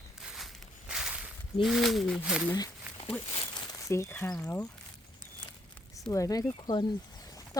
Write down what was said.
นี่เห็นไหมอุ๊ย สีขาว สวยไหมทุกคน